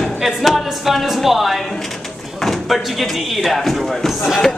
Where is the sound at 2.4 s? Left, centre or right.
Centre.